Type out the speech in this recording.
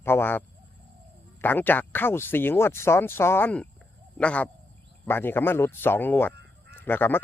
เพราะว่า หลังจากเข้า4งวดซ้อนๆ นะครับ บาดนี้ก็มาหลุด2งวด แล้วก็มา